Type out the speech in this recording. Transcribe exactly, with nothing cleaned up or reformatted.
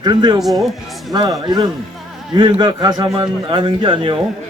그런데 여보, 나 이런 유행가 가사만 아는 게 아니요.